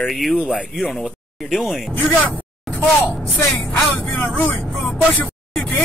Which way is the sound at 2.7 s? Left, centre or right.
Centre.